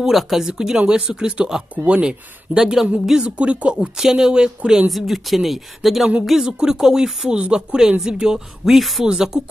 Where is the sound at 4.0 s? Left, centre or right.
Centre.